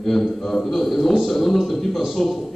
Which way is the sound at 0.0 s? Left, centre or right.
Centre.